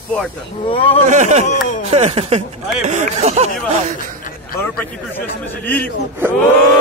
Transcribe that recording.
Porta. Aí, barulho pra quem curtiu acima de lírico.